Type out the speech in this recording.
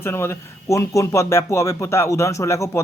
মধ্যে কোন কোন পদ ব্যাপ্য অব্যাপ্য তা উদাহরণসহ লেখো।